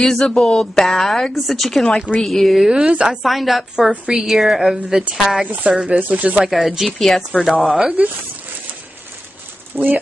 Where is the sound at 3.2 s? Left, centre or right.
Centre.